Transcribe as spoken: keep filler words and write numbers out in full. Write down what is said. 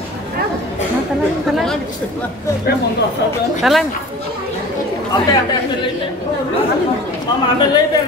ᱛᱟᱞᱟᱝ ᱛᱟᱞᱟᱝ ᱛᱟᱞᱟᱝ᱾ ᱟᱯᱮ ᱟᱯᱮ ᱟᱯᱮ ᱞᱟᱹᱭ ᱯᱮ᱾ ᱢᱟᱢᱟ, ᱟᱯᱮ ᱞᱟᱹᱭ ᱯᱮ᱾